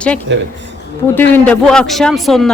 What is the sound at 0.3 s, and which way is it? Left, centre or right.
Speech, right.